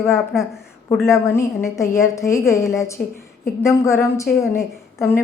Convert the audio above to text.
આપણા પુડલા બની અને તૈયાર થઈ ગયેલા છે. એકદમ ગરમ છે અને તમને.